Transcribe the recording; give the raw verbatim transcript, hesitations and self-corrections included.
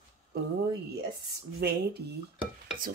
Oh yes, ready. So.